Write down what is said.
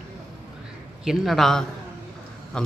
என்னடா?